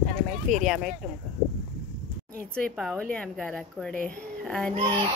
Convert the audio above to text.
आनी मागीर फेरया मेळटा तुमकां. चोय पावली आमी घरा कडेन आनी.